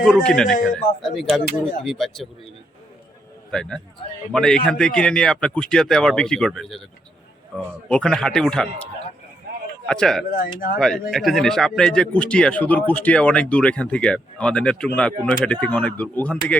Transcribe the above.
গরু কিনেন এখানে? আমি গাভী গরু কিনি, বাচ্চা গরু কিনি। তাই না? মানে এখান থেকে কিনে নিয়ে আপনার কুষ্টিয়াতে আবার বিক্রি করবেন? ওই জায়গায় বিক্রি করি। ওখানে হাটে উঠান। আচ্ছা ভাই, একটা জিনিস, আপনি এই যে কুষ্টিয়া, সুদূর কুষ্টিয়া অনেক দূর এখান থেকে, আমাদের নেত্রকোনা নৈহাটি থেকে অনেক দূর, ওখান থেকে।